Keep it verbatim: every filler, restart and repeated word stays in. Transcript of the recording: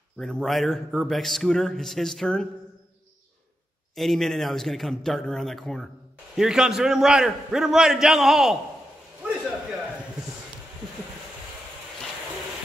Rhythm Rider, Urbex Scooter, it's his turn. Any minute now he's gonna come darting around that corner. Here he comes, Rhythm Rider, Rhythm Rider down the hall. What is up, guys?